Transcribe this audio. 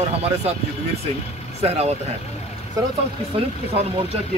और हमारे साथ युद्धवीर सिंह सहरावत हैं। सहरावत साहब की संयुक्त किसान मोर्चा की